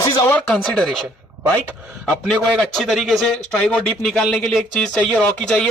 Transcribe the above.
This is our consideration, right? अपने को एक अच्छी तरीके से स्ट्राइक और डीप निकालने के लिए एक चीज चाहिए, रॉकी चाहिए।